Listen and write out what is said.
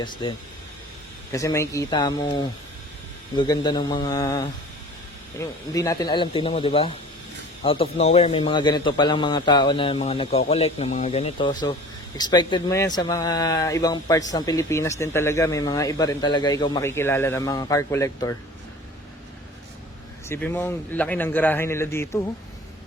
Din. Kasi makikita mo, ang gaganda ng mga yung, hindi natin alam, tingnan mo, di ba? Out of nowhere, may mga ganito palang mga tao na mga nagko-collect ng mga ganito. So, expected mo yan sa mga ibang parts ng Pilipinas din talaga. May mga iba rin talaga ikaw makikilala ng mga car collector. Isipin mo, ang laki ng garahe nila dito, oh.